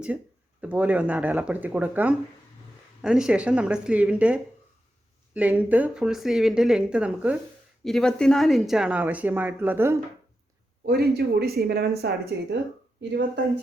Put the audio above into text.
ഇതുപോലെ ഒന്ന് അടയാളപ്പെടുത്തി കൊടുക്കാം. അതിനുശേഷം നമ്മുടെ സ്ലീവിന്റെ ലെങ്ത്, ഫുൾ സ്ലീവിന്റെ ലെങ്ത് നമുക്ക് 24 ഇഞ്ചാണ് ആവശ്യമായിട്ടുള്ളത്. 1 ഇഞ്ച് കൂടി seam allowance add ചെയ്ത് 25.